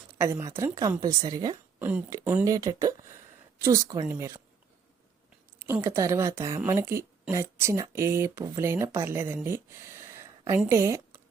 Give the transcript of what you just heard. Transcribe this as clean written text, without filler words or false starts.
అది మాత్రం కంపల్సరిగా ఉండేటట్టు చూసుకోండి మీరు. ఇంకా తర్వాత మనకి నచ్చిన ఏ పువ్వులైనా పర్లేదండి. అంటే.